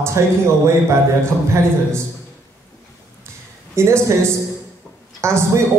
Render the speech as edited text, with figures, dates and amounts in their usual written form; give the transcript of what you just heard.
Taken away by their competitors. In this case, as we